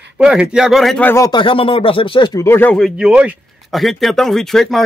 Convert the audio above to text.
Pois, gente, e agora a gente vai voltar já mandando um abraço aí pra vocês tudo. Hoje é o vídeo de hoje. A gente tem até um vídeo feito, mas